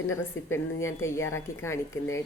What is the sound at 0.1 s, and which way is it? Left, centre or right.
A woman's voice, centre.